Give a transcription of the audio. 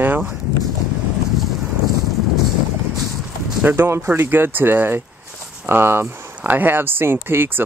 Now, they're doing pretty good today. I have seen peaks of